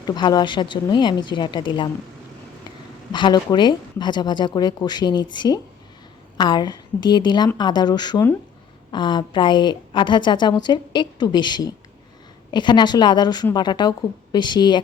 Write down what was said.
একটু ভালো আসার জন্যই আমি জিরাটা দিলাম। ভালো করে ভাজা ভাজা করে কষিয়ে নিচ্ছি। আর দিয়ে দিলাম আদা রসুন প্রায় আধা চা চামচের একটু বেশি। এখানে আসলে আদা রসুন বাটাটাও খুব বেশি।